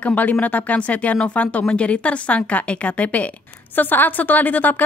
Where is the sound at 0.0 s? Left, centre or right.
Left.